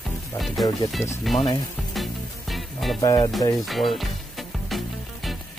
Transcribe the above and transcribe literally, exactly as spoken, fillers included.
About to go get this money. Not a bad day's work.